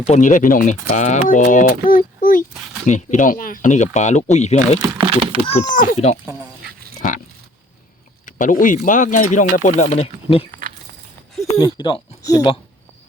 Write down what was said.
ปนอยู่ได้พี่น้องนี่ปลาบอก นี่พี่น้องอันนี้กับปลาลูกอุ้ยพี่น้องเอ้ยปุดปุดปุดนี่พี่น้อง ห่าน ปลาลูกอุ้ยมากไงพี่น้องได้ปนแล้วมันนี่นี่ นี่พี่น้องเห็นบ่